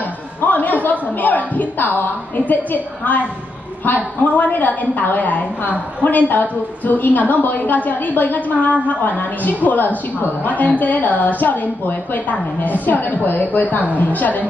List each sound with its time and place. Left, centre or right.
0.4 s a woman's voice: left